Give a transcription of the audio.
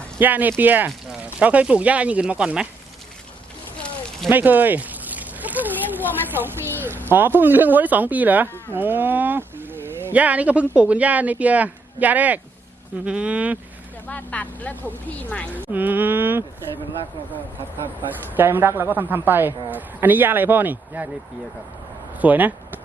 หญ้าเนเปีย เราเคยปลูกหญ้าอย่างอื่นมาก่อนไหม ไม่เคย ก็เพิ่งเลี้ยงวัวมา2 ปี อ๋อเพิ่งเลี้ยงวัวได้2 ปีเหรออ๋อหญ้านี่ก็เพิ่งปลูกเป็นหญ้าเนเปียหญ้าแรก แต่ว่าตัดแล้วถมที่ใหม่ ใจมันรักเราก็ทำไป ใจมันรักเราก็ทำไป ครับ อันนี้หญ้าอะไรพ่อนี่ หญ้าเนเปียครับ สวยนะ